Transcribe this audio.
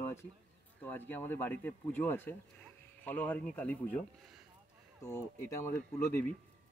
আছি। তো আজকে আমাদের বাড়িতে পুজো আছে, ফলহারিণী কালী পুজো। তো এটা আমাদের কুলদেবী।